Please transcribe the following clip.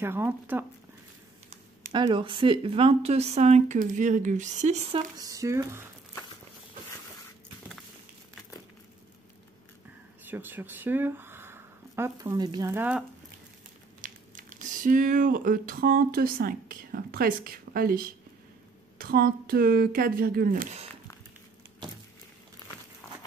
40. Alors, c'est 25,6 sur, hop, on met bien là, sur 35, presque, allez, 34,9.